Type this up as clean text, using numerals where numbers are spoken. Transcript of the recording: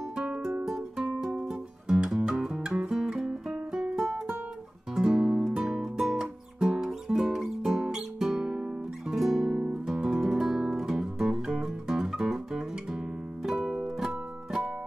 (no speech)